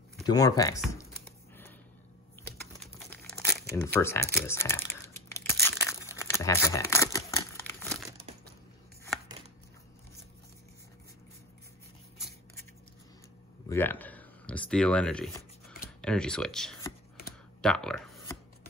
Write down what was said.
Two more packs in the first half of this half. The half and half. We got a Steel Energy, Energy Switch, Dottler.